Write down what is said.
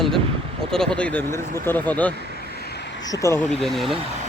Geldim. O tarafa da gidebiliriz. Bu tarafa da. Şu tarafa bir deneyelim.